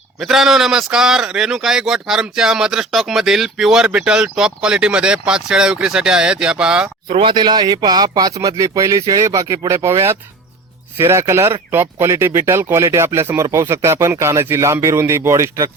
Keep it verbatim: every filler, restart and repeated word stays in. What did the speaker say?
मित्रांनो नमस्कार. रेणुकाई गोट फार्मच्या मदर स्टॉक मधील pure beetle top quality मध्ये पाच शेळ्या विक्रीसाठी आहेत. या पहा, सुरुवातीला ही पहा पाच मधली पहिली शेळी. बाकी पुढे पाहूयात. सिरा colour, top quality beetle quality आपल्या समोर पाहू शकता आपण. कानाची लांबी, रुंदी, बॉडी स्ट्रक्चर.